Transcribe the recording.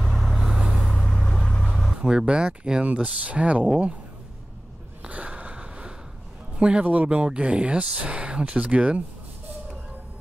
We're back in the saddle. We have a little bit more gas, which is good.